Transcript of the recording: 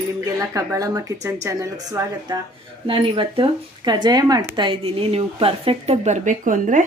ನಿಮಗೆಲ್ಲ ಕಬ್ಬಾಳಮ್ಮ ಕಿಚನ್ ಚಾನಲ್ಗೆ ಸ್ವಾಗತ. ನಾನಿವತ್ತು ಕಜ್ಜಾಯ ಮಾಡ್ತಾಯಿದ್ದೀನಿ. ನೀವು ಪರ್ಫೆಕ್ಟಾಗಿ ಬರಬೇಕು ಅಂದರೆ.